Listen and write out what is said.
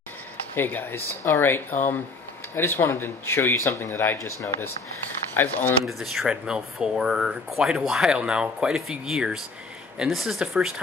Hey guys, alright, I just wanted to show you something that I just noticed. I've owned this treadmill for quite a while now, quite a few years, and this is the first time.